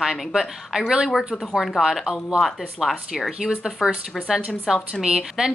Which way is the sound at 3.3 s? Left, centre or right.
Centre.